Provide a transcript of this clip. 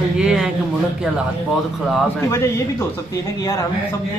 ये है कि मुल्क के हालात बहुत ख़राब हैं। उसकी वजह ये भी तो हो सकती है ना कि यार हम सब।